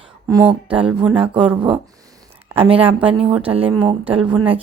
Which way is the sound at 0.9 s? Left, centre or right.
Centre.